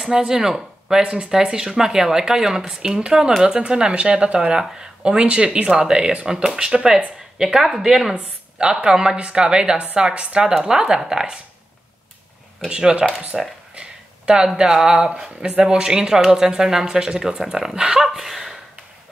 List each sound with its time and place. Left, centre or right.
0.0 s speech: centre
12.6 s speech: centre
13.3 s a sound: centre
14.6 s speech: centre